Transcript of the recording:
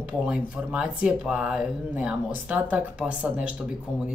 Pola informacije, pa nemamo ostatak, pa sad nešto bi komunicirali.